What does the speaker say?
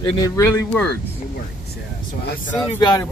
And it really works. It works, yeah. So I see you got it.